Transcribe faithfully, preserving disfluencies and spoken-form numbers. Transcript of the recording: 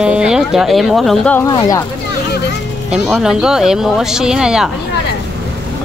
Cho em mua lồng câu ha giờ em mua lồng câu em mua xí này giờ.